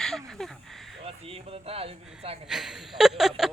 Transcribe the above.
ว่าสีพัฒนาอยู่สร้างกัน